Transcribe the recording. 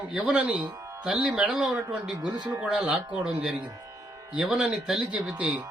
ఇవ్వనని తల్లి మెడలో ఉన్నటువంటి గొలుసులు కూడా లాక్కోవడం జరిగింది. ఇవ్వనని తల్లి చెబితే